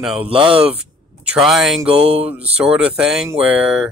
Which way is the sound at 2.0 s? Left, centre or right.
Right.